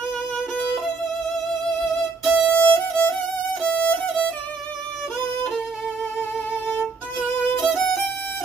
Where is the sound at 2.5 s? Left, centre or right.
Left.